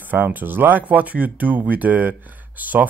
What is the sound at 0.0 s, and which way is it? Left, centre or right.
Speech, right.